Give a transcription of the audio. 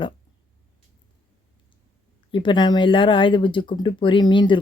இப்போ நாம் எல்லோரும் ஆயுத பூஜை கும்பிட்டு பொறி மீந்திருக்கும்.